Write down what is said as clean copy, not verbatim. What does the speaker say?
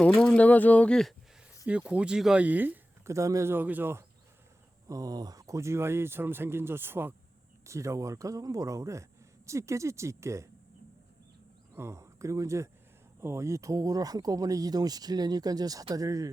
오늘은 내가 저기 이 고지가위, 그 다음에 저기 고지가위처럼 생긴 저 수확기라고 할까? 저건 뭐라 그래? 집게지, 집게. 그리고 이제 이 도구를 한꺼번에 이동시키려니까 이제 사다리를.